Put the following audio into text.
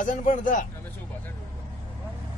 પણ હતા. અમે શું ભાષણ?